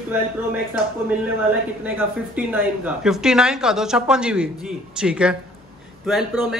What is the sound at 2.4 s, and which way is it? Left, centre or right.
Speech, centre.